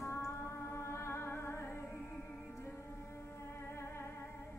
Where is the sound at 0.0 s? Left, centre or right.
Left.